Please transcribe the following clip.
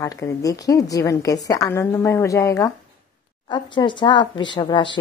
पाठ करें, देखिए जीवन कैसे आनंदमय हो जाएगा। अब चर्चा आप वृषभ राशि।